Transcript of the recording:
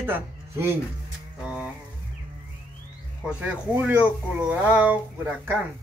Sí. Oh. José Julio Colorado Huracán.